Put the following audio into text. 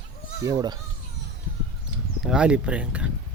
एवढं. आली प्रियंका.